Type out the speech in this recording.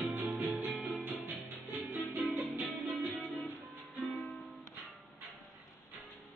(no speech)